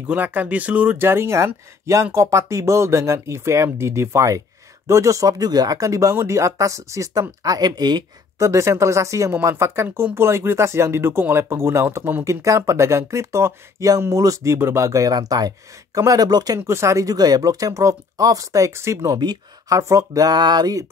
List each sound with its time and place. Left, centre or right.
0.0 s speech: right
8.4 s speech: right
12.3 s speech: right
16.5 s speech: right